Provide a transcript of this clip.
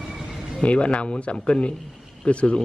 Nếu bạn nào muốn giảm cân ý, cứ sử dụng.